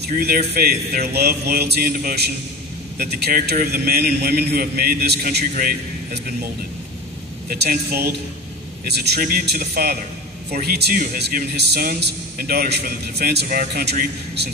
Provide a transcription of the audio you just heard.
Through their faith, their love, loyalty, and devotion, that the character of the men and women who have made this country great has been molded. The 10th Fold is a tribute to the Father, for he too has given his sons and daughters for the defense of our country since.